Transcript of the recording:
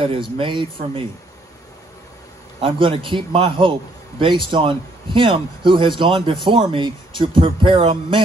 That is made for me. I'm going to keep my hope based on him who has gone before me to prepare a